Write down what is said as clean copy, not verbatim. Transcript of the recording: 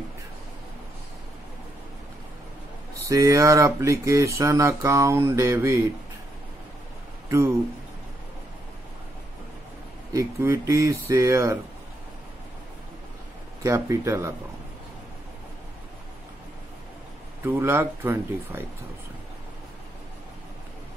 Share application account debit to equity share capital account 2,25,000।